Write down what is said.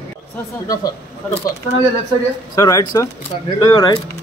Sir, left side. Sir, right sir. Sir, your right.